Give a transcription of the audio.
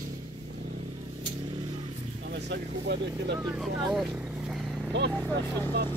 همه سگ خوب بده که لطیف.